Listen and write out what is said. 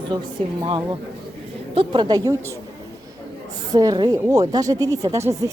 Зовсім мало. Тут продають сири. О, даже дивіться, даже.